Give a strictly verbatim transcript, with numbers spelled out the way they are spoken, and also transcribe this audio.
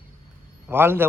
வாழ்ந்த.